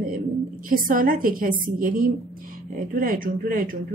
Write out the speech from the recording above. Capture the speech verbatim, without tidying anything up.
کسالت کسی، یعنی دور جون دور جون.